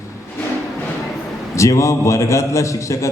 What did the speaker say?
जेव्हा वर्गातला शिक्षकाचा.